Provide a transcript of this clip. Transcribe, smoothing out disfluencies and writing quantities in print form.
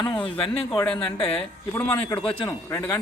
మనం ఇవన్నీ కూడా ఏంటంటే ఇప్పుడు మనం ఇక్కడికి వచ్చినాం 2 గంటలు.